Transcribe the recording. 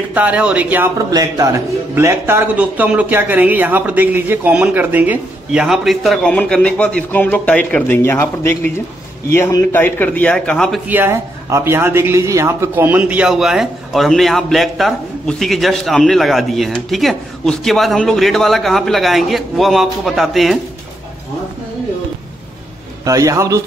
तार है और एक यहाँ पर ब्लैक तार है। ब्लैक तार को दोस्तों हम लोग क्या करेंगे, यहाँ पर देख लीजिए कॉमन कर देंगे। यहाँ पर इस तरह कॉमन करने के बाद इसको हम लोग टाइट कर देंगे। यहाँ पर देख लीजिए ये हमने टाइट कर दिया है। कहाँ पे किया है आप यहाँ देख लीजिए, यहाँ पे कॉमन दिया हुआ है और हमने यहाँ ब्लैक तार उसी के जस्ट सामने लगा दिए हैं, ठीक है। उसके बाद हम लोग रेड वाला कहाँ पे लगाएंगे वो हम आपको बताते हैं। यहाँ दोस्तों।